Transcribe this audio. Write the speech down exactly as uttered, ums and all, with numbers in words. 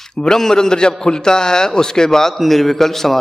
ब्रह्मरंध्र जब खुलता है उसके बाद निर्विकल्प समाधि।